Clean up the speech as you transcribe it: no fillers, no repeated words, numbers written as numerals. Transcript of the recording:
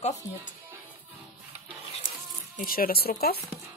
Рукав нет. Еще раз рукав.